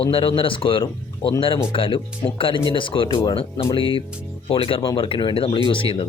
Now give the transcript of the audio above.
1.5 1.5 സ്ക്വയറും 1.5 മുക്കാലും മുക്കാലിഞ്ചിന്റെ സ്ക്വയർ ട്യൂബാണ് നമ്മൾ ഈ പോളികാർബൺ വർക്കിന് വേണ്ടി നമ്മൾ യൂസ് ചെയ്യുന്നത്.